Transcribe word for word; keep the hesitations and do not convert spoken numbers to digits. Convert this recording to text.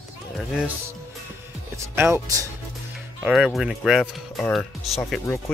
There it is. It's out. All right, we're gonna grab our socket real quick.